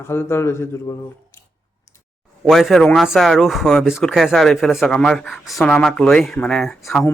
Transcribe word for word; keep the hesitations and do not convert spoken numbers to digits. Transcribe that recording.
নাখালে তো আৰু বেছি দুৰ্বল হ'ব। ৱাইফে ৰঙা চাহ আৰু বিস্কুট খাই আছে আৰু এইফালে চাওক, আমাৰ সোণামাক লৈ মানে শাহু।